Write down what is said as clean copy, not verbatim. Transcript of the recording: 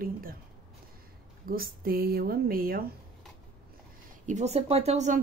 Linda. Gostei, eu amei, ó. E você pode estar usando.